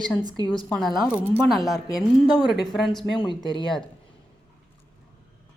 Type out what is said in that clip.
Use பண்ணலாம். ரொம்ப நல்லாயிருக்கும். எந்த ஒரு டிஃப்ரென்ஸுமே உங்களுக்கு தெரியாது.